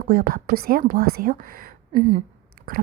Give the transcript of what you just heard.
고요. 바쁘세요? 뭐 하세요? 그럼.